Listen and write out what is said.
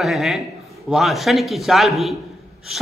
रहे हैं, वहां शनि की चाल भी।